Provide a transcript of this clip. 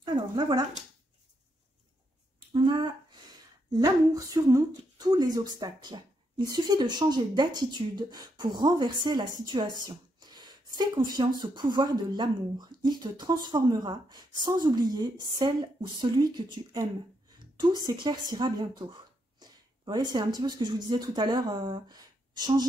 Alors là, voilà. On a l'amour surmonte tous les obstacles. Il suffit de changer d'attitude pour renverser la situation. Fais confiance au pouvoir de l'amour. Il te transformera sans oublier celle ou celui que tu aimes. Tout s'éclaircira bientôt. Vous voyez, c'est un petit peu ce que je vous disais tout à l'heure. Changer.